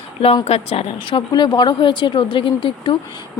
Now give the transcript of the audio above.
লঙ্কার চারা। সবগুলো বড় হয়েছে, রোদ্রে কিন্তু একটু।